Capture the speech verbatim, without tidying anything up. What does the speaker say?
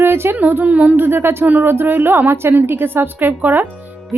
রয়েছেন, নতুন বন্ধুদের কাছে অনুরোধ রইল আমার চ্যানেলটিকে সাবস্ক্রাইব করার।